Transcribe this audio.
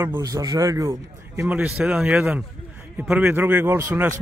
Za želju, imali ste 1-1 i prvi i drugi gol su.